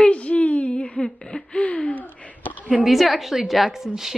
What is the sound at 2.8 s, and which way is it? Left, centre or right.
A woman's voice, centre.